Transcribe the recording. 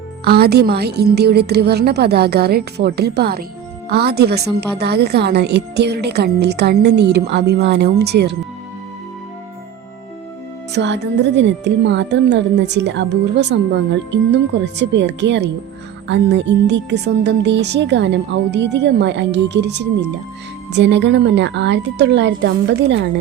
ആദ്യമായി ഇന്ത്യയുടെ ത്രിവർണ പതാക റെഡ് ഫോർട്ടിൽ പാറി. ആ ദിവസം പതാക കാണാൻ എത്തിയവരുടെ കണ്ണിൽ കണ്ണുനീരും അഭിമാനവും ചേർന്നു. സ്വാതന്ത്ര്യദിനത്തിൽ മാത്രം നടന്ന ചില അപൂർവ സംഭവങ്ങൾ ഇന്നും കുറച്ചു പേർക്കേ അറിയൂ. അന്ന് ഇന്ത്യക്ക് സ്വന്തം ദേശീയഗാനം ഔദ്യോഗികമായി അംഗീകരിച്ചിരുന്നില്ല. ജനഗണമന 1950-ലാണ്.